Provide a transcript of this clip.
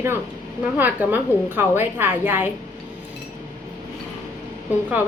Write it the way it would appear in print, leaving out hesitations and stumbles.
น้องมาฮอดกับมาหุงข้าวไว้ถ่ายาย หุงข้าว